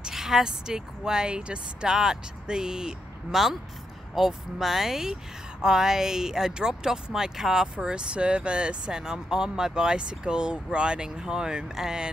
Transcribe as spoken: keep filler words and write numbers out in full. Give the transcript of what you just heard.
Fantastic way to start the month of May. I uh, dropped off my car for a service and I'm on my bicycle riding home, and